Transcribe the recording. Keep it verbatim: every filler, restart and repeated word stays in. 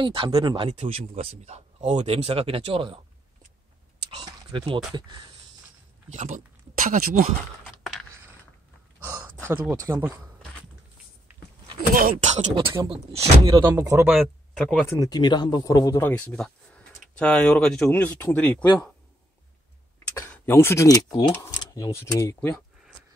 담배를 많이 태우신 분 같습니다. 어우, 냄새가 그냥 쩔어요. 그래도 뭐 어떻게 이게 한번 타가지고 타가지고 어떻게 한번 타가지고 어떻게 한번 시동이라도 한번 걸어봐야 될 것 같은 느낌이라 한번 걸어보도록 하겠습니다. 자, 여러가지 좀 음료수 통들이 있고요. 영수증이 있고, 영수증이 있고요.